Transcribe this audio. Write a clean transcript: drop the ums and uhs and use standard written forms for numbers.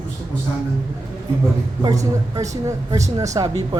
Gusto mo sanang ibalik doon. Or sinasabi po.